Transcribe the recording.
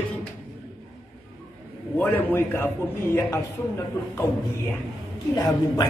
Wo le mu i ka a fo miŋ ye as-sunnatul qawliya. Kiilaa ye miŋ baŋ.